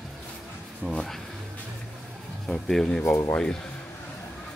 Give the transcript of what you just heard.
Alright. So a beer in here while we're waiting.